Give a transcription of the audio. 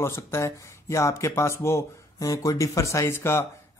हो सकता है, या आपके पास वो कोई डिफर साइज का।